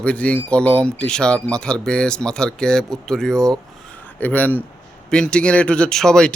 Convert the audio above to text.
Ring, কলম, T shirt, মাথার base, মাথার ক্যাপ, উত্তরীয়, ইভেন প্রিন্টিংয়ের A to Z সব।